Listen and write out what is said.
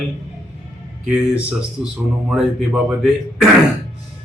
કે સસ્તું સોનું મળે તે બાબતે.